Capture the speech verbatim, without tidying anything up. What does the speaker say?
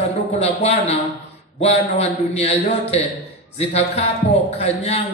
Sanduku la Bwana, Bwana wa dunia yote, zitakapo kanyanga.